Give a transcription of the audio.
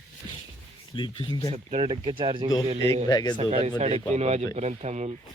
Sleeping. 70% charging केले. एक bag आहे, सकाळी दोघांमध्ये एक 3:30 वापरतोय. वाजेपर्यंत थांबून.